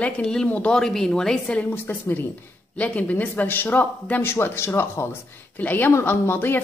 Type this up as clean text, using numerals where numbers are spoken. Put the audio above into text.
ولكن للمضاربين وليس للمستثمرين. لكن بالنسبة للشراء ده مش وقت شراء خالص. في الأيام الماضية.